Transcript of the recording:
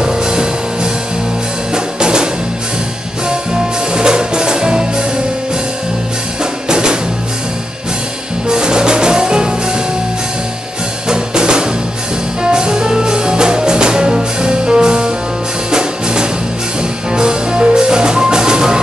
(no speech)